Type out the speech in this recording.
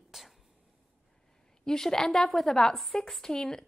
You should end up with about 16